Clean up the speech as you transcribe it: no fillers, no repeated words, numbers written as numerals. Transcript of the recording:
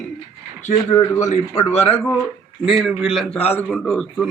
చేతి పెట్టుకొని ఇప్పటి వరకు నేను వీళ్ళని సాదుకుంటూ వస్తున్నా.